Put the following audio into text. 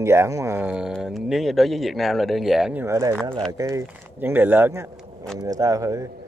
Giản mà nếu như đối với Việt Nam là đơn giản, nhưng mà ở đây nó là cái vấn đề lớn á, người ta phải.